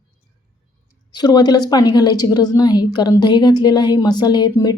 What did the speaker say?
सुरुवातीलाच पाणी घालायची गरज नाही, कारण दही घातलेलं आहे, मसाले आहेत, मीठ.